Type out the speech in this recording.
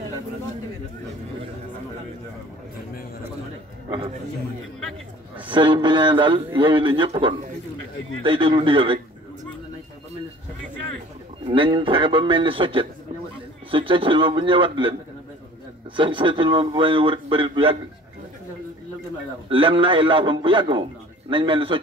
Sëriñ bi nee na daal yeewi na ñëpp kon tey déglu ndigal rek. Nañ fexe ba mel ni soccet. Su soccet moom bu ñu nee wadd leen, soccet moom bu may wër bëri bu yàgg, lem na ay laafam bu yàgg moom nañ mel ni soccet.